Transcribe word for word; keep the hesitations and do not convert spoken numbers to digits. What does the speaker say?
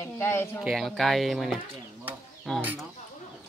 แกงไก่มื้อนี้ อืม